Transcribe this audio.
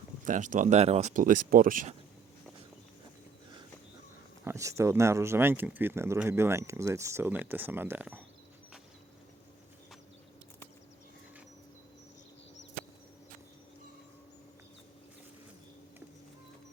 Теж два дерева сплелись поруч. Бачите, одне рожевеньким квітне, друге біленьким. Здається, це одне й те саме дерево.